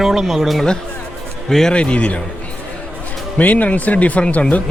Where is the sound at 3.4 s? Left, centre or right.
Left.